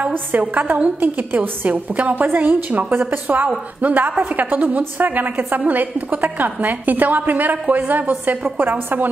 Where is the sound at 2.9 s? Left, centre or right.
Right.